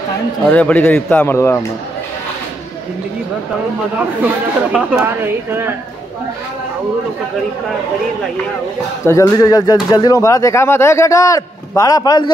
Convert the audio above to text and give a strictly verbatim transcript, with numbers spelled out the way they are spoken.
अरे बड़ी गरीबता है मर्दवा हम। जिंदगी भर तब मजाक रही तो और लोग गरीब का गरीब रही। तो जल्दी जल्दी जल्दी जल्दी लोग भाड़ा देखा मत है गेटर भाड़ा पड़ा।